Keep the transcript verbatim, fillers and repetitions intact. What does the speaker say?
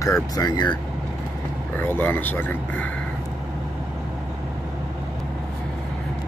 Carb thing here. All right, hold on a second.